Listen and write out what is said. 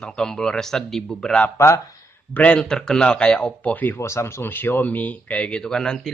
Tombol reset di beberapa brand terkenal kayak Oppo, Vivo, Samsung, Xiaomi kayak gitu kan. Nanti